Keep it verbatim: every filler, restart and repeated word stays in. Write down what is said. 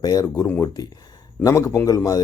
பெயர் குருமூர்த்தி. நமக்கு பொங்கல் மாதிரி.